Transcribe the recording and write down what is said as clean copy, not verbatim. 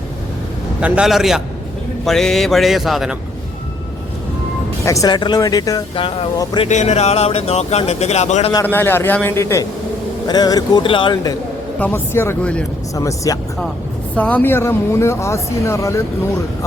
കണ്ടാലറിയാം, പഴയ പഴയ സാധനം. എക്സലേറ്ററിന് വേണ്ടിയിട്ട് ഓപ്പറേറ്റ് ചെയ്യുന്ന ഒരാളവിടെ നോക്കാണ്ട്, എന്തെങ്കിലും അപകടം നടന്നാൽ അറിയാൻ വേണ്ടിയിട്ട് ഒരു കൂട്ടിലാളുണ്ട്. സമസ്യ റഘുവേലിയാണ്. സമസ്യ. ആ സാമി പറഞ്ഞ 3, ആസി എന്ന് പറഞ്ഞാൽ 100.